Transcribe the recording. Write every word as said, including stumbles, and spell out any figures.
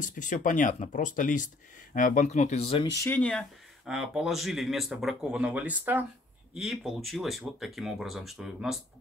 Принципе, все понятно. Просто лист банкноты с замещения положили вместо бракованного листа, и получилось вот таким образом, что у нас